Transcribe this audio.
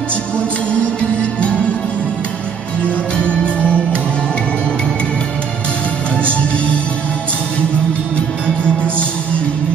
这款滋味有甜也有苦，但是你一日来叫着心。